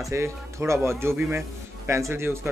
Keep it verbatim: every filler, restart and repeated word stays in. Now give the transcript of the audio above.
से थोड़ा बहुत जो भी मैं पेंसिल यूज़ कर।